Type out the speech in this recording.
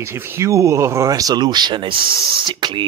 If your resolution is sickly.